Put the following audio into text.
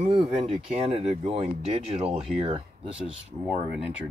Move into Canada going digital here. This is more of an